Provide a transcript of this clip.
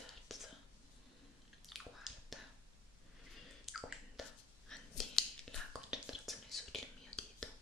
Terza, quarta, quinta. Mantieni la concentrazione sul mio dito.